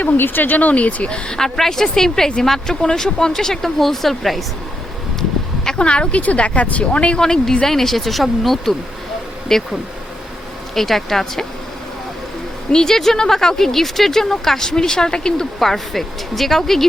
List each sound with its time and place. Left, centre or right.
0.0 s speech: left; by 4.4 s centre
5.6 s speech: left
10.8 s speech: centre
12.7 s speech: centre